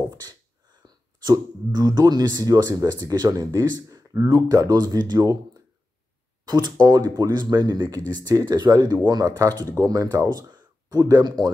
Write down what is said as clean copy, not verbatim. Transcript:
So you don't need serious investigation in this. Looked at those videos, put all the policemen in Ekiti State, especially the one attached to the government house, put them on.